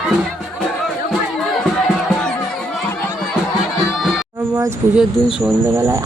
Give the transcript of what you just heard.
আজ পুজোর দিন সন্ধ্যেবেলায়।